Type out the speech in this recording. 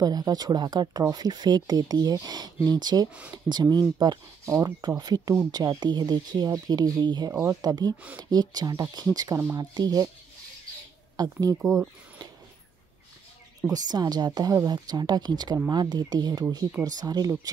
पर आकर छुड़ाकर ट्रॉफी फेंक देती है नीचे ज़मीन पर और ट्रॉफी टूट जाती है। देखिए आप, गिरी हुई है। और तभी एक चांटा खींच कर मारती है अग्नि को, गुस्सा आ जाता है और वह चांटा खींचकर मार देती है रूही को और सारे लोग।